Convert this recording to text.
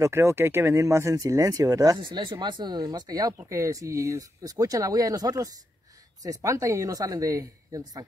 Pero creo que hay que venir más en silencio, ¿verdad? Más en silencio, más callado, porque si escuchan la huella de nosotros, se espantan y no salen de donde están.